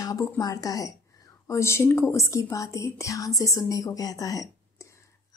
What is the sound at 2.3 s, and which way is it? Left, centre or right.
Speech, left.